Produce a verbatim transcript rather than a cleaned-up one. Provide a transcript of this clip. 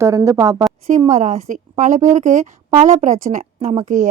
திறந்து பார்ப்பார். சிம்ம ராசி. பல பேருக்கு பல பிரச்சனை. நமக்கு.